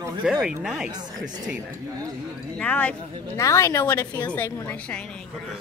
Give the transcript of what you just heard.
Very nice, Christina. Now I know what it feels like when I shine angry.